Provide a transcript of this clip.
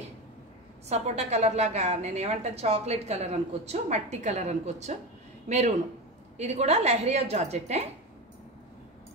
సపోటా colour లాగా, నేను ఏమంటాను chocolate colour అనుకోవచ్చు, మట్టి కలర్ అనుకోవచ్చు, మెరూన్. ఇది కూడా లెహరియా జార్జెట్టే.